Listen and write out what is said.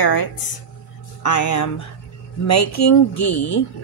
Carrots. I am making ghee.